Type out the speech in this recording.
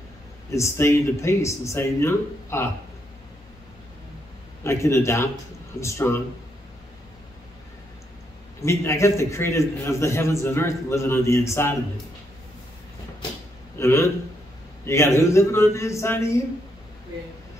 And staying the pace and saying, you know, I can adapt. I'm strong. I mean, I got the creator of the heavens and earth living on the inside of me. Amen? You got who living on the inside of you? Yeah.